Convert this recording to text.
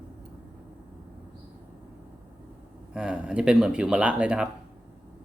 อันนี้เป็นเหมือนผิวมะระเลยนะครับ